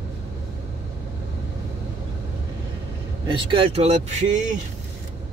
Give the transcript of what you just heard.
Dneska je to lepší.